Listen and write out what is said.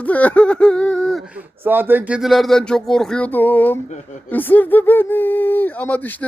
Zaten kedilerden çok korkuyordum. Isırdı beni. Ama dişleri